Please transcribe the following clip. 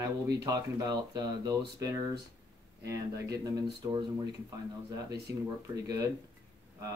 I will be talking about those spinners and getting them in the stores and where you can find those at. They seem to work pretty good.